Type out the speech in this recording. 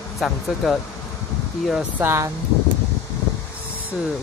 长这个1、2、3、4。